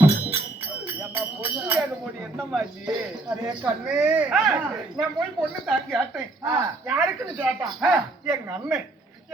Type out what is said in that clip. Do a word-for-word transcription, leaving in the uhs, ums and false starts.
ஏம்மா, பொண்ணு கேட்க போடி, என்னம்மாச்சு? அரே கண்ணு, நான் போய் பொண்ணு தான் கேட்டேன். யாருக்குன்னு கேட்டான்? எங்க அண்ணன்.